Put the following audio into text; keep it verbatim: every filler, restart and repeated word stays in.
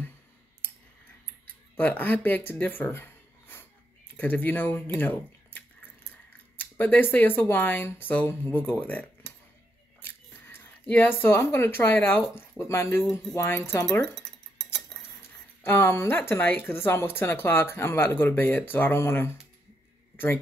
But I beg to differ, 'cause if you know, you know. But they say it's a wine, so we'll go with that. Yeah, so I'm gonna try it out with my new wine tumbler. Um, not tonight, 'cause it's almost ten o'clock. I'm about to go to bed, so I don't wanna drink.